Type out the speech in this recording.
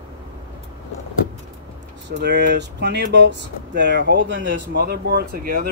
So there is plenty of bolts that are holding this motherboard together.